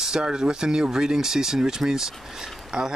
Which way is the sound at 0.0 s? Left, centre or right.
Centre.